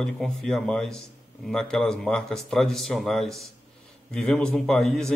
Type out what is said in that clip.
Confiar mais naquelas marcas tradicionais. Vivemos num país